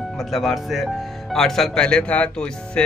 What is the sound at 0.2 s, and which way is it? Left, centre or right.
Speech, centre.